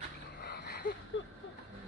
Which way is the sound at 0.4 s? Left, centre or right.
Left.